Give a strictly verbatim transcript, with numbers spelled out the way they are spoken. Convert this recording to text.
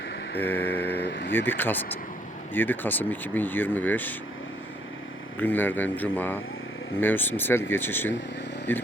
Ee, yedi Kas yedi Kasım iki bin yirmi beş günlerden Cuma, mevsimsel geçişin ilk